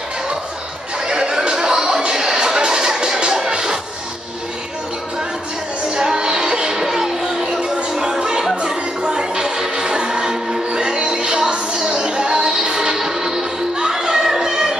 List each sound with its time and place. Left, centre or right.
1.0 s chatter: right
5.9 s music: right